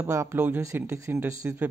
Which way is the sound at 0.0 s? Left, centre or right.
Right.